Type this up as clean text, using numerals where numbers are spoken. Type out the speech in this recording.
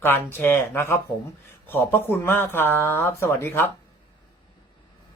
การแชร์นะครับผมขอบพระคุณมากครับ สวัสดีครับ